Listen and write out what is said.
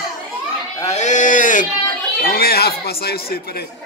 Aê! Vamos ver, Rafa, passar aí você, peraí.